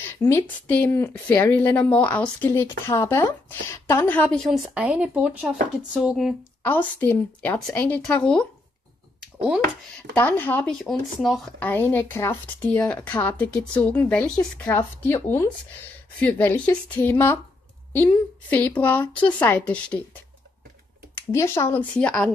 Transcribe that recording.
Mit dem Fairy Lenormand ausgelegt habe. Dann habe ich uns eine Botschaft gezogen aus dem Erzengel Tarot. Und dann habe ich uns noch eine Krafttierkarte gezogen, welches Krafttier uns für welches Thema im Februar zur Seite steht. Wir schauen uns hier an.